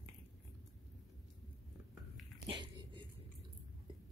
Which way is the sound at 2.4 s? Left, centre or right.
Centre.